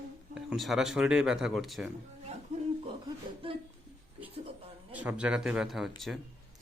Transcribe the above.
এখন সারা শরীরেই ব্যথা করছে। এখন সব জায়গাতে ব্যথা হচ্ছে।